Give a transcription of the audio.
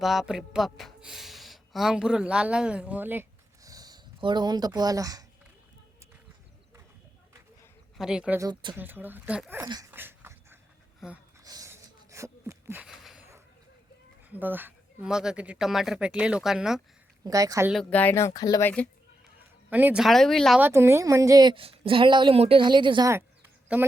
बाप रे बाप, अंग पुरं लाल लाल ओले थोडं ऊन तर पोहायला. अरे इकडं जाऊ थोडं. हां, बघा मग किती टमाटर फेकले लोकांना. गाय खाल्लं, गायनं खाल्लं पाहिजे. आणि झाडं बी लावा तुम्ही, म्हणजे झाड लावले, मोठे झाले ते झाड तर.